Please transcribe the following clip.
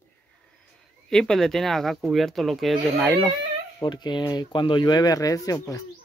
Y pues le tienen acá cubierto lo que es de nylon, porque cuando llueve recio, pues.